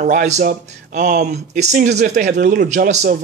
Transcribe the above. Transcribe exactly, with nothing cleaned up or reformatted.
Rise up. Um, it seems as if they have, they're a little jealous of.